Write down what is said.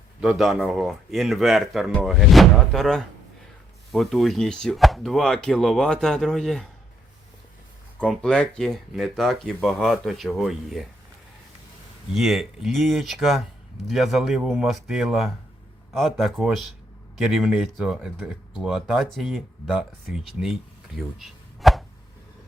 До даного інверторного генератора потужністю 2 кВт, друзі. В комплекті не так і багато чого є. Є лієчка для заливу мастила, а також керівництво експлуатації та свічний ключ.